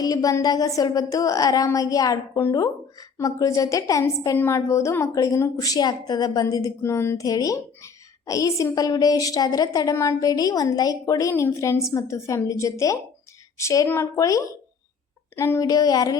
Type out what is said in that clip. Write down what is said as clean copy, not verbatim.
ಇಲ್ಲಿ ಬಂದಾಗ ಸ್ವಲ್ಪ ಹೊತ್ತು ಆರಾಮಾಗಿ ಆಡಿಕೊಂಡು ಮಕ್ಕಳ ಜೊತೆ ಟೈಮ್ ಸ್ಪೆಂಡ್ ಮಾಡ್ಬೋದು. ಮಕ್ಕಳಿಗೂ ಖುಷಿ ಆಗ್ತದೆ ಬಂದಿದ್ದಕ್ಕೂ ಅಂಥೇಳಿ. ಈ ಸಿಂಪಲ್ ವಿಡಿಯೋ ಇಷ್ಟ ಆದರೆ ತಡ ಮಾಡಬೇಡಿ, ಒಂದು ಲೈಕ್ ಕೊಡಿ, ನಿಮ್ಮ ಫ್ರೆಂಡ್ಸ್ ಮತ್ತು ಫ್ಯಾಮಿಲಿ ಜೊತೆ ಶೇರ್ ಮಾಡ್ಕೊಳ್ಳಿ. ನನ್ನ ವಿಡಿಯೋ ಯಾರೆಲ್ಲ.